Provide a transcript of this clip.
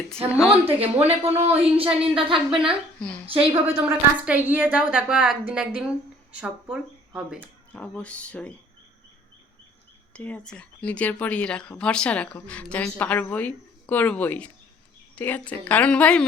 হ্যাঁ, মন থেকে, মনে কোনো হিংসা নিন্দা থাকবে না, সেইভাবে তোমরা কাজটা এগিয়ে যাও, দেখো একদিন একদিন সফল হবে। অবশ্যই। ঠিক আছে, নিজের পর ইয়ে রাখো, ভরসা রাখো যে আমি পারবোই, করবোই। ঠিক আছে, কারণ ভাই।